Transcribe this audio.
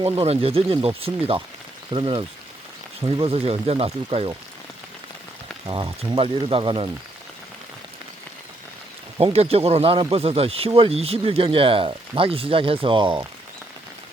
온도는 여전히 높습니다. 그러면 송이버섯이 언제 나줄까요? 아, 정말 이러다가는 본격적으로 나는 버섯은 10월 20일경에 나기 시작해서.